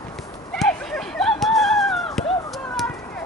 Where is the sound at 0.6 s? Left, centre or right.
Centre.